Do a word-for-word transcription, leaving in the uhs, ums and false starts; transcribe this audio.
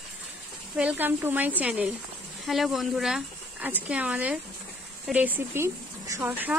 Welcome to my channel. Hello বন্ধুরা, আজকে আমাদের রেসিপি শসা।